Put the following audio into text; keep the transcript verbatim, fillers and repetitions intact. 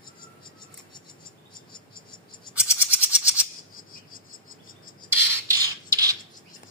(no speech)